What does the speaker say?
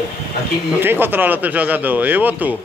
Quem controla o teu jogador? Eu ou tu?